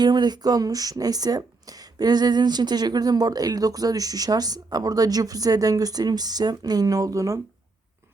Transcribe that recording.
20 dakika olmuş. Neyse. Beni izlediğiniz için teşekkür ederim. Bu arada 59'a düştü şarj. Ha, burada CPZ'den göstereyim size neyin ne olduğunu.